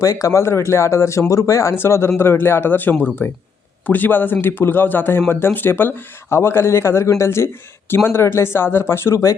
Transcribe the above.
कमाल दर भेटले 8100 रुपये आणि सर्व दर भेटले 8100 रुपये. पुढची बाजार समिती पुलगाव जात आहे मध्यम स्टेपल. आवक आलेली 1000 क्विंटलची. किमान दर भेटले 6500 रुपये.